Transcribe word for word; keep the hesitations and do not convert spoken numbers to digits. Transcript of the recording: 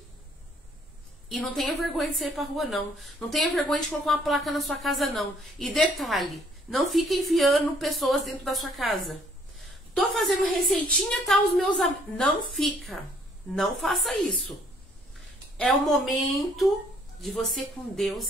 E não tenha vergonha de sair pra rua, não. Não tenha vergonha de colocar uma placa na sua casa, não. E detalhe, não fica enfiando pessoas dentro da sua casa. Tô fazendo receitinha, tá os meus amigos. Não fica. Não faça isso. É o momento de você com Deus.